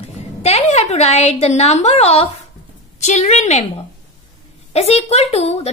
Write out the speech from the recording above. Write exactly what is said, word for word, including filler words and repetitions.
Then you have to write the number of children member is equal to the